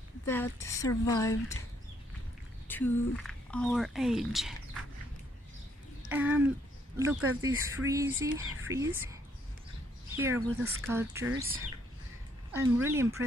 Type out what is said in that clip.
That survived to our age. And look at this frieze here with the sculptures. I'm really impressed.